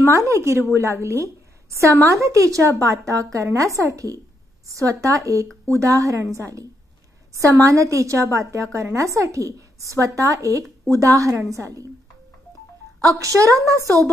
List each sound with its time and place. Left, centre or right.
0.1 s a woman's voice: right
13.0 s a woman's voice: right